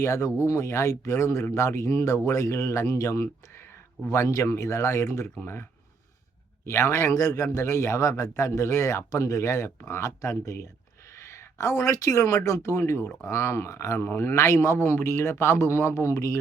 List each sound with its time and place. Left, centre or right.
0.0 s a man's voice: left
6.7 s a man's voice: left